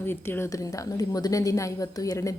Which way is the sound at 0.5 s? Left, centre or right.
Left.